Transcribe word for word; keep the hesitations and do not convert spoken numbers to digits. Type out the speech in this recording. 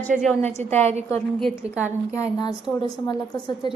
जेवणाची तयारी करून घेतली, कारण की आहे ना आज थोडंसं मला कसं तरी.